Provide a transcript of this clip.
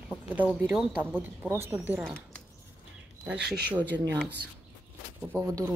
Мы когда уберем, там будет просто дыра. Дальше еще один нюанс по поводу.